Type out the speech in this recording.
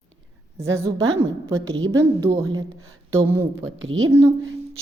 За зубами потрібен догляд, тому потрібно